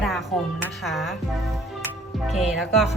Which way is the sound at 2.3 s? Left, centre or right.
Centre.